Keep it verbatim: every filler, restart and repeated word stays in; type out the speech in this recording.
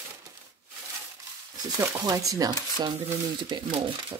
So it's not quite enough, so I'm gonna need a bit more. But